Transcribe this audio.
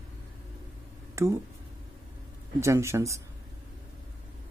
Two junctions.